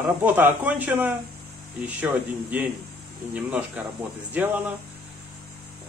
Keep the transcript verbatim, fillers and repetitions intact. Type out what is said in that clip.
Работа окончена. Еще один день и немножко работы сделано.